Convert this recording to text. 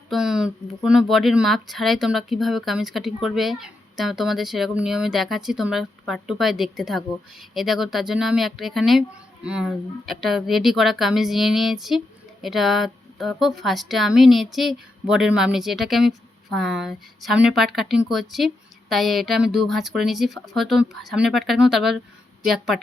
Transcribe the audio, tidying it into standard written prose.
তো কোনো বডির মাপ ছাড়াই তোমরা কীভাবে কামিজ কাটিং করবে তা তোমাদের সেরকম নিয়মে দেখাচ্ছি, তোমরা part two part দেখতে থাকো। এ দেখো, তার জন্য আমি একটা এখানে একটা রেডি করা কামিজ নিয়ে নিয়েছি। এটা দেখো, ফার্স্টে আমি নিয়েছি বডির মাপ নিয়েছি। এটাকে আমি সামনের পার্ট কাটিং করছি, তাই এটা আমি দু ভাঁজ করে নিয়েছি। প্রথম সামনের পার্ট কাটিং, তারপর ব্যাক পার্ট।